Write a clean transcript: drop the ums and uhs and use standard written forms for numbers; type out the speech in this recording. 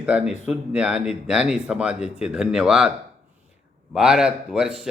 आणि सुज्ञ आणि ज्ञानी समाजाचे धन्यवाद. भारतवर्ष.